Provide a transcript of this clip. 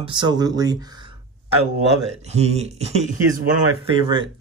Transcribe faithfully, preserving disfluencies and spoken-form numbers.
Absolutely, I love it. He, he he's one of my favorite.